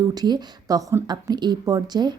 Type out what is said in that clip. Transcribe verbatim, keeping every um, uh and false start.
উঠিয়ে তখন আপনি এই পর্যায়ে।